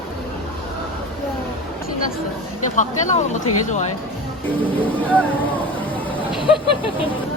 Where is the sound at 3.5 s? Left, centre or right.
Left.